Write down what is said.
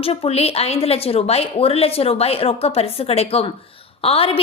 1.5 லட்சம் ரூபாய், 1 லட்சம் ரூபாய் ரொக்க பரிசு கிடைக்கும்.